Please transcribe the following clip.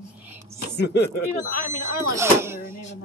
Even, I mean, I like lavender, and even